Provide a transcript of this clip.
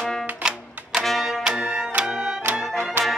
(no speech)